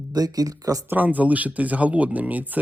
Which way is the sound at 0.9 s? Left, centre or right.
Right.